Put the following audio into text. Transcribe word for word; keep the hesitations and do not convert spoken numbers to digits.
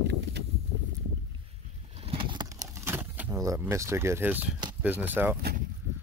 I'll let Mister get his business out.